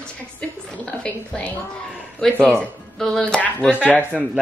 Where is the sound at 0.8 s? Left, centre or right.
Centre.